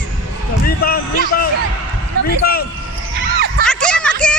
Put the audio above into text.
Rebound, rebound, rebound. Akim, Akim.